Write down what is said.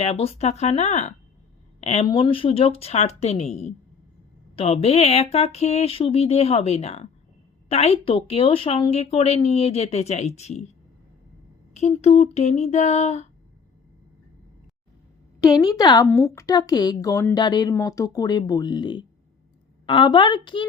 ব্যবস্থাখানা, এমন সুযোগ ছাড়তে নেই। তবে একা খেয়ে সুবিধে হবে না, তাই তোকেও সঙ্গে করে নিয়ে যেতে চাইছি। কিন্তু টেনিদা। টেনিদা মুখটাকে গন্ডারের মতো করে বললে, আবার কি?